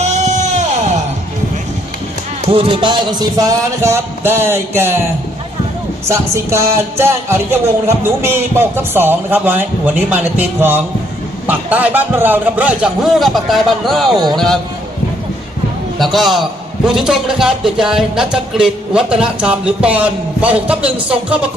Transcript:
ผู้ถือป้ายของสีฟ้านะครับ ได้แก่สสิการแจ้งอริยวงศ์นะครับ หนูมีป6/2นะครับไว้ วันนี้มาในทีมของ ปากใต้บ้านเรานะครับร้อยจังหู้ครับปากใต้บ้านเรานะครับ แล้วก็ผู้ที่ชมนะครับ เด็กชายนัชกฤษวัฒนธรรมหรือปอนป6/1ส่งเข้าประกวด